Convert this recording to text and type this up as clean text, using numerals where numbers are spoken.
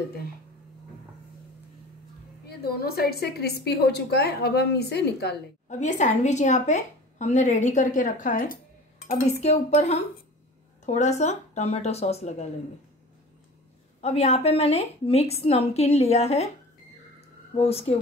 लेते हैं। ये दोनों साइड से क्रिस्पी हो चुका है। अब हम इसे निकाल लेंगे। अब ये सैंडविच यहाँ पे हमने रेडी करके रखा है। अब इसके ऊपर हम थोड़ा सा टमाटो सॉस लगा लेंगे। अब यहाँ पे मैंने मिक्स नमकीन लिया है, वो उसके।